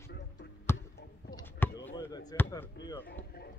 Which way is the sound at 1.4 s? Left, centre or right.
Centre.